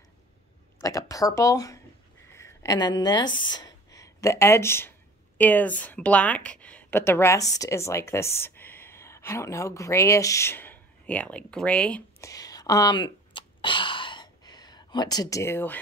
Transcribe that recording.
like a purple. And then this, the edge is black, but the rest is like this, I don't know, grayish. Yeah, like gray. What to do?